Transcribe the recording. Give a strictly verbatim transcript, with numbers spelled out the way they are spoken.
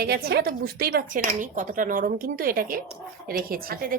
গেছে। তো বুঝতেই পারছেন আমি কতটা নরম কিন্তু এটাকে রেখেছি। হাতে।